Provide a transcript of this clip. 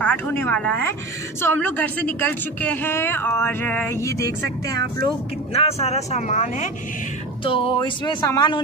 Start होने वाला है। सो हम लोग घर से निकल चुके हैं और ये देख सकते हैं आप लोग कितना सारा सामान है। तो इसमें सामान।